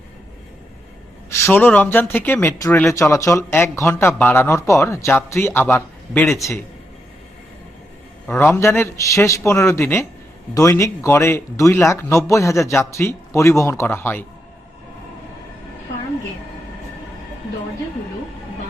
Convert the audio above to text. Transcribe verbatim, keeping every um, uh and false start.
ষোলো রমজান থেকে মেট্রো রেলের চলাচল এক ঘন্টা বাড়ানোর পর যাত্রী আবার বেড়েছে। রমজানের শেষ পনেরো দিনে দৈনিক গড়ে দুই লাখ নব্বই হাজার যাত্রী পরিবহন করা হয়। ফার্মগেট। দরজাগুলো।